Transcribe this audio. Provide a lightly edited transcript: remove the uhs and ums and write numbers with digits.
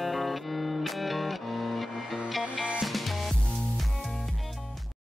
(no speech)